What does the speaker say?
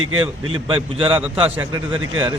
તરીકે દિલીપભાઈ પુજારા તથા સેક્રેટરી તરીકે હરીશ.